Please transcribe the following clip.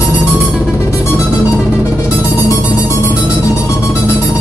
(no speech)